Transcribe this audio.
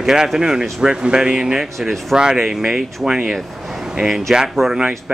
Good afternoon, it's Rick from Betty and Nick's. It is Friday, May 20th, and Jack brought a nice